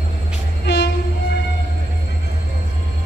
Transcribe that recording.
(no speech)